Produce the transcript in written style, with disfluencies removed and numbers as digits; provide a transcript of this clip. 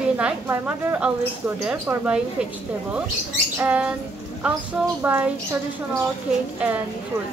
Night, my mother always go there for buying vegetable and also buy traditional cake and food.